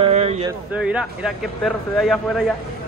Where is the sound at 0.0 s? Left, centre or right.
Right.